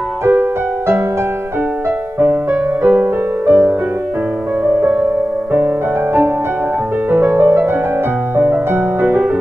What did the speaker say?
(no speech)